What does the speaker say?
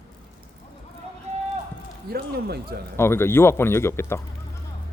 1학년만 있지 않아요? 어, 그러니까 2호 학번은 여기 없겠다.